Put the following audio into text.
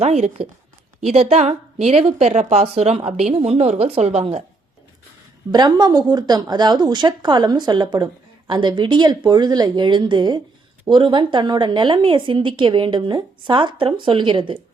தான் இருக்கு. இதைத்தான் நிறைவு பெற பாசுரம் அப்படின்னு முன்னோர்கள் சொல்வாங்க. பிரம்ம முகூர்த்தம், அதாவது உஷத்காலம்னு சொல்லப்படும் அந்த விடியல் பொழுதுல எழுந்து ஒருவன் தன்னோட நிலைமையை சிந்திக்க வேண்டும்னு சாஸ்திரம் சொல்கிறது.